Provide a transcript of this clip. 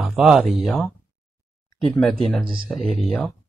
الحضارية للمدينة الجزائرية.